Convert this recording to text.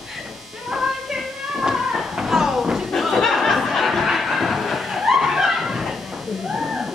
Dracula! Oh.